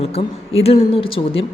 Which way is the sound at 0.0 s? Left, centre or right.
Left.